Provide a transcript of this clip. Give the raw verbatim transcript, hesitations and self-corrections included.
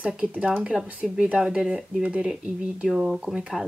È che ti dà anche la possibilità vedere, di vedere i video come.